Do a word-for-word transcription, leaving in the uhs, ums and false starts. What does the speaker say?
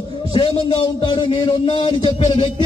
క్షేమంగా ఉంటాడు, నేనున్నా అని చెప్పిన వ్యక్తి.